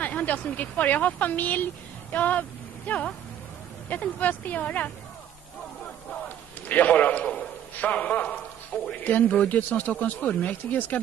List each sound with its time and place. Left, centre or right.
0.0 s a man's voice: centre
6.2 s a sound: centre
7.7 s a man's voice: centre